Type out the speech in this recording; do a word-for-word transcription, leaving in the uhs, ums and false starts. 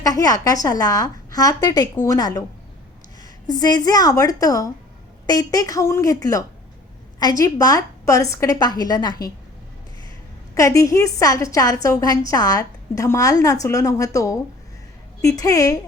काही आकाशाला हात टेकवून आलो. जे जे आवडतं ते ते खाऊन घेतलं. अजिबात पर्सकडे पाहिलं नाही. कधीही सार चार चौघांच्यात धमाल नाचलो नव्हतो तिथे.